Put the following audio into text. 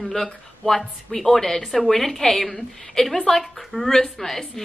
Look what we ordered. So when it came, it was like Christmas.